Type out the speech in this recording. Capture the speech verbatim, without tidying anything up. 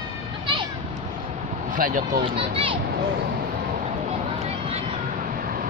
ខ្លាចយកកូន។